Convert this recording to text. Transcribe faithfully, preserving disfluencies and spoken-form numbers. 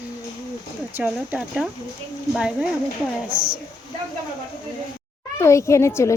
তো চলো, tata, bye bye, আবার পরে আসছি। তো এইখানে চলে।